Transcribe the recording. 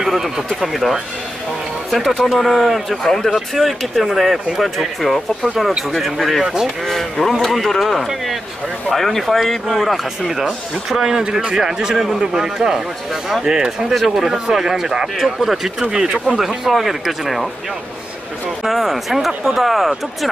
들은 좀 독특합니다. 센터 터널은 지금 가운데가 트여 있기 때문에 공간 좋고요. 컵홀더는 두 개 준비되어 있고, 이런 부분들은 아이오닉 5랑 같습니다. roofline은 지금 뒤에 앉으시는 분들 보니까 예, 상대적으로 협소하긴 합니다. 앞쪽보다 뒤쪽이 조금 더 협소하게 느껴지네요. 생각보다 좁진